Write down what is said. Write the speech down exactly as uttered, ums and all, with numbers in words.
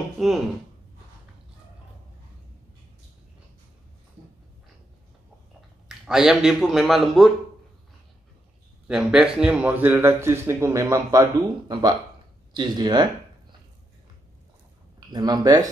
Hmm. Ayam dia pun memang lembut. Yang best ni mozzarella cheese ni pun memang padu. Nampak cheese dia eh. Memang best.